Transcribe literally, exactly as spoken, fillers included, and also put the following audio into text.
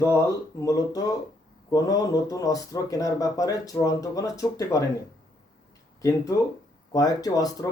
দল মূলত কোনো নতুন অস্ত্র কেনার ব্যাপারে চূড়ান্ত কোনো চুক্তি করেনি, কিন্তু কয়েকটি অস্ত্র।